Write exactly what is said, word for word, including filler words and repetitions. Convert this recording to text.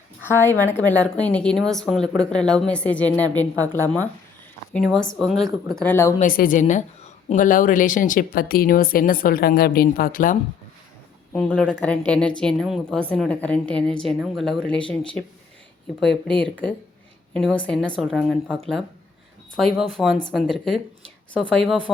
Hi, வணக்கம் எல்லாருக்கும். இன்றைக்கி யூனிவர்ஸ் உங்களுக்கு கொடுக்குற லவ் மெசேஜ் என்ன அப்படின்னு பார்க்கலாமா? யூனிவர்ஸ் உங்களுக்கு கொடுக்குற லவ் மெசேஜ் என்ன? உங்கள் லவ் ரிலேஷன்ஷிப் பற்றி யூனிவர்ஸ் என்ன சொல்கிறாங்க அப்படின்னு பார்க்கலாம். உங்களோட கரண்ட் எனர்ஜி என்ன? உங்கள் பர்சனோட கரண்ட் எனர்ஜி என்ன? உங்கள் லவ் ரிலேஷன்ஷிப் இப்போ எப்படி இருக்குது? யூனிவர்ஸ் என்ன சொல்கிறாங்கன்னு பார்க்கலாம். ஃபைவ் ஆஃப் வான்ஸ் வந்திருக்கு. So five of.